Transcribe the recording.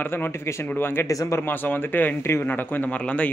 தான் நோட்டிஃபிகேஷன் விடுவாங்க. டிசம்பர் மாதம் வந்துட்டு இன்டர்வியூ நடக்கும். இந்த மாதிரிலாம் தான்.